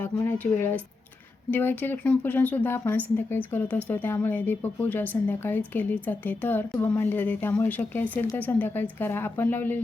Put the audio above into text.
आगमनाची वेळ असते. दिवाळीचे लक्ष्मीपूजनसुद्धा आपण संध्याकाळीच करत असतो, त्यामुळे दीपपूजा संध्याकाळीच केली जाते तर शुभ मानले जाते. त्यामुळे शक्य असेल तर संध्याकाळीच करा. आपण लावलेले.